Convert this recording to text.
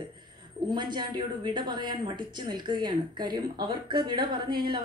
ഉമ്മൻചാണ്ടിയോട് വിട പറയാൻ മടിച്ചു നിൽക്കുകയാണ്. കാര്യം അവർക്ക് വിട പറഞ്ഞു കഴിഞ്ഞാൽ.